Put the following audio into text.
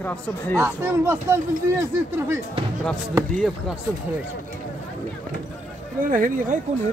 كرافس بحريرتو. أعطيهم البصله البلدية زيد ترفيه. كرافس بلديه بكرافس بحريرتو. لا لا هري غيكون.